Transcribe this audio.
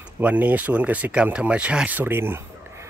วันนี้ศูนย์กสิกรรมธรรมชาติสุรินทร์